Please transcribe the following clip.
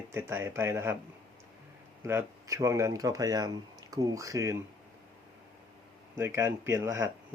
ไต่ๆไปนะครับ แล้วช่วงนั้นก็พยายามกู้คืน โดยการเปลี่ยนรหัส